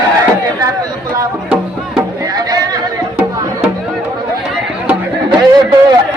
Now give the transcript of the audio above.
ದಯವಿಟ್ಟು.